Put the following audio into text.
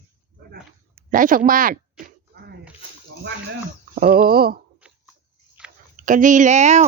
ได้สักบาท 2,000 นึง โอ้ ก็ดีแล้ว